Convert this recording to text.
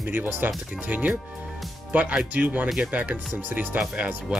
Medieval stuff to continue, but I do want to get back into some city stuff as well.